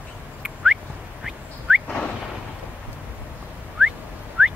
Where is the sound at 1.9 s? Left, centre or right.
Centre.